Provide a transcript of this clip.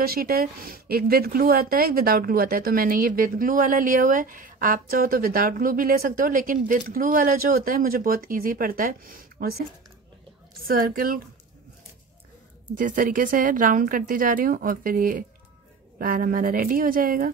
Sheet है, एक with glue आता है, एक विदाउट ग्लू आता है। तो मैंने ये विद ग्लू वाला लिया हुआ है, आप चाहो तो विदाउट ग्लू भी ले सकते हो, लेकिन विद ग्लू वाला जो होता है मुझे बहुत ईजी पड़ता है। और उसे सर्कल जिस तरीके से राउंड करती जा रही हूँ और फिर ये फ्लावर हमारा रेडी हो जाएगा।